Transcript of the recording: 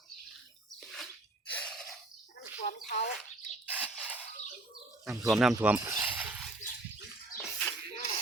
น้ำท่วมเขา น้ำท่วมน้ำท่วม